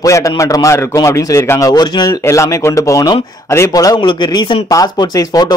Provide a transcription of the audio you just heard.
போய் அட்டன் பண்ற மாதிரி இருக்கும் அப்படின்னு சொல்லியிருக்காங்க. ஒரிஜினல் எல்லாமே கொண்டு போகணும். அதே போல உங்களுக்கு recent passport size photo.